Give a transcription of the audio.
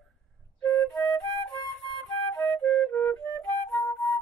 (no speech)